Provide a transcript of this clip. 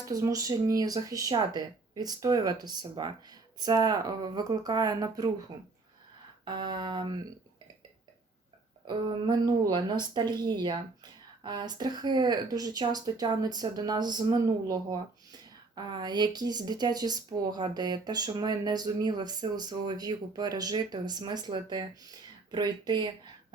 Змушені захищати, відстоювати себе. Це викликає напругу. Минуле, ностальгія. Страхи дуже часто тягнуться до нас з минулого, якісь дитячі спогади, те, що ми не зуміли в силу свого віку пережити, осмислити, пройти.